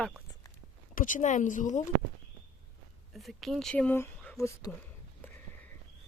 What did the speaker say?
Так от. Починаємо з голови, закінчуємо хвостом.